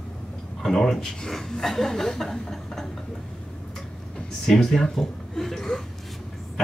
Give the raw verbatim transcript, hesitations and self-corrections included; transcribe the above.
An orange. Same as the apple.